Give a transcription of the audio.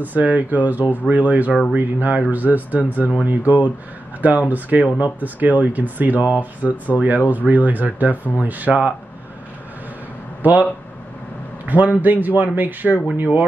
Necessary because those relays are reading high resistance, and when you go down the scale and up the scale, you can see the offset. So yeah, those relays are definitely shot. But one of the things you want to make sure when you